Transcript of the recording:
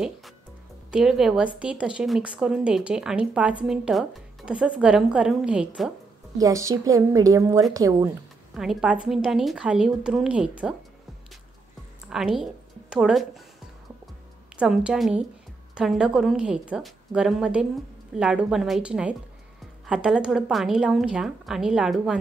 तीळ व्यवस्थित असे मिक्स करून द्यायचे आणि 5 मिनटं तसंच गरम करून घ्यायचं. गॅसची फ्लेम मिडियमवर ठेवून आणि 5 मिनिटांनी खाली उतरून घ्यायचं आणि थोडं चमच्यानी थंड करून घ्यायचं. गरममध्ये लाडू बनवायचे नाहीत. हाताला थोडं पाणी लावून घ्या आणि लाडू बांध.